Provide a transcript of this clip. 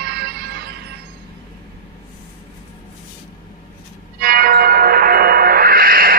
(no speech)